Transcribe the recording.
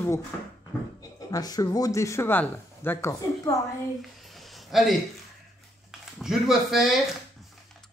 Un chevaux, des chevals. D'accord. C'est pareil. Allez, je dois faire.